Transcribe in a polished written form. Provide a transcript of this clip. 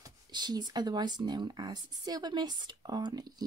She's otherwise known as Silvermist on